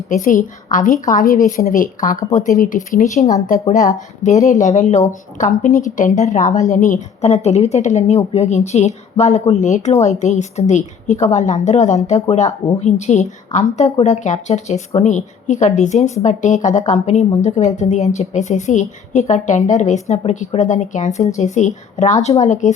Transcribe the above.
చెప్పేసి అవి కావ్య వేసినవే. కాకపోతే వీటి ఫినిషింగ్ అంతా కూడా వేరే లెవెల్లో కంపెనీకి టెండర్ రావాలని తన తెలివితేటలన్నీ ఉపయోగించి వాళ్ళకు లేట్లో అయితే ఇస్తుంది. ఇక వాళ్ళందరూ అదంతా కూడా ఊహించి అంతా కూడా క్యాప్చర్ చేసుకొని ఇక డిజైన్స్ బట్టే కదా కంపెనీ ముందుకు వెళ్తుంది అని చెప్పేసేసి ఇక టెండర్ వేసినప్పటికీ కూడా దాన్ని క్యాన్సిల్ చేసి రాజు వాళ్ళకే.